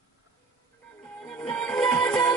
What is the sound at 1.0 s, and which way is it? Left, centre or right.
Music, centre.